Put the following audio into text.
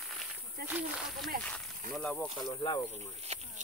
Usted sí se lo va a comer. No la boca, los lavo, comadre.